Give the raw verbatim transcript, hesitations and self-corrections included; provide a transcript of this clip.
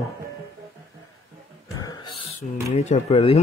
Su mecha, perdimos.